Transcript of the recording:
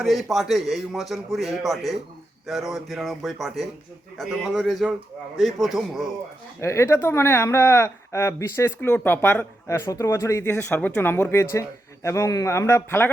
এই পাটে, এই উমাচনপুর এই পাটে 1393 পাটে এত ভালো রেজাল্ট এই প্রথম হলো। এটা তো মানে আমরা বিশ্ব স্কুলেও টপার, 17 বছরের ইতিহাসে সর্বোচ্চ নম্বর পেয়েছে এবং আমরা ফালাকাটা।